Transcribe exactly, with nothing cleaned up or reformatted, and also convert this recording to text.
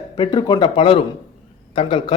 பெற்றுக்கொண்ட பலரும் தங்கள்.